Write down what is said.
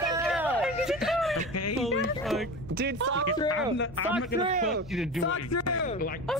Okay. Holy fuck. Dude, sock through. I'm not gonna force you to do anything. Like,